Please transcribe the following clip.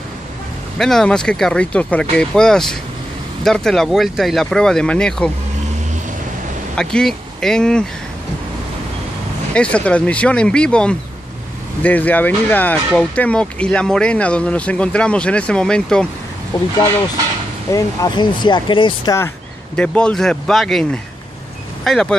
Ve nada más que carritos para que puedas darte la vuelta y la prueba de manejo aquí en esta transmisión en vivo desde Avenida Cuauhtémoc y La Morena, donde nos encontramos en este momento ubicados en Agencia Cresta de Volkswagen. Ahí la pueden.